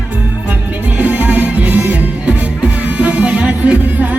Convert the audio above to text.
ทางนี้เพียงเพียง ต้องไปหาศึกษา